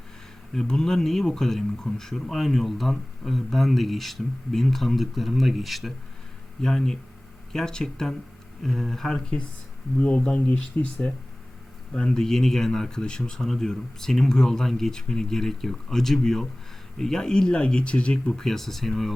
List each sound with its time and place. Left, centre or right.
0.5 s speech: centre
10.2 s speech: centre
18.3 s speech: centre